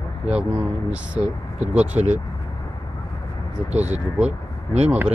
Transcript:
Явно не са подготвили за този двубой, но има време.